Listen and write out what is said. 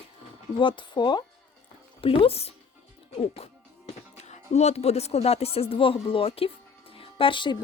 What For плюс УК. Лот буде складатися з двох блоків. Перший